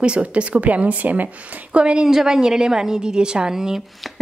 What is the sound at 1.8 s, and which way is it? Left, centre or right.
Speech, right.